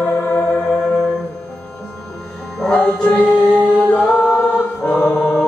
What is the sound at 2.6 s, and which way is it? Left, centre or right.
Music, left.